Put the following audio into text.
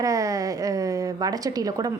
வடைச்சட்டியில் கூட.